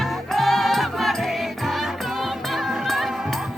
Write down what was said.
Комарика, комара.